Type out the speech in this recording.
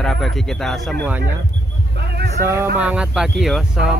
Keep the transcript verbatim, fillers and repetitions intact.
Bagi kita semuanya. Semangat pagi yo.